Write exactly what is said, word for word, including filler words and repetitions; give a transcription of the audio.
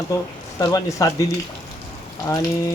तो सर्वांनी साथ दिली आणि.